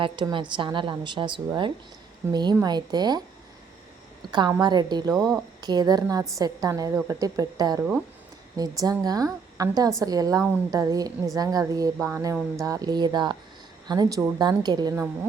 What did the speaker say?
Back to my channel Anusha's world. మేమైతే కామారెడ్డిలో Kedarnath set అనేది ఒకటి పెట్టారు. నిజంగా అంటే అసలు ఎలా ఉంటుంది, నిజంగా అది బాగానే ఉందా లేదా అని చూడ్డానికి వెళ్ళినాము.